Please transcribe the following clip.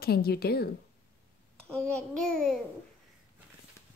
Can you do? Can you do?